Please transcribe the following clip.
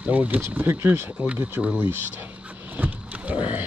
Then we'll get some pictures and we'll get you released. All right.